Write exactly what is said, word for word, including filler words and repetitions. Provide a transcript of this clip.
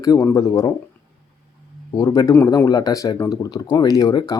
ஒன்பது வரும். ஒரு பெட்ரூம் மட்டும் தான் உள்ள அட்டாச் டாய்லெட் வந்து கொடுத்துருக்கோம். வெளியே ஒரு.